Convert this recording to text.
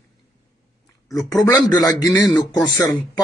Le problème de la Guinée ne concerne pas.